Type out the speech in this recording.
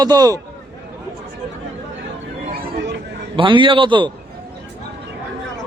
কত ভাঙ্গিয়া কত?